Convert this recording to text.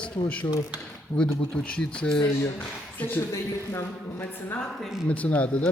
Що видобуто, чи це як Все, що дають нам меценати. Меценати, да?